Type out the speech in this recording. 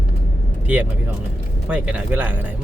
เที่ยงแล้วพี่น้องเลยไฟขนาดเวลาก็ได้